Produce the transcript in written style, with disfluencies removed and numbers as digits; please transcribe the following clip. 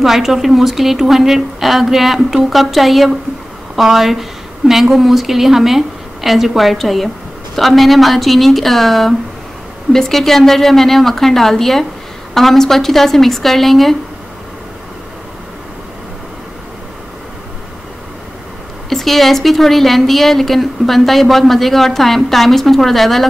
White chocolate mousse के लिए 200 ग्राम 2 cup चाहिए और मैंगो मूस के लिए हमें एज़ रिक्वायर्ड चाहिए। तो अब मैंने चीनी बिस्किट के अंदर जो है मैंने मक्खन डाल दिया है। अब हम इसको अच्छी तरह से मिक्स कर लेंगे। इसकी रेसिपी थोड़ी लेंदी है लेकिन बनता ये बहुत मज़े का और टाइम इसमें थोड़ा ज़्यादा।